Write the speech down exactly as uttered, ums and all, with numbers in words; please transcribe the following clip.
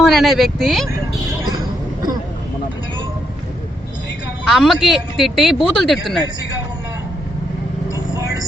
అనే వ్యక్తి అమ్మకి తిట్టి బూతులు తిడుతున్నాడు.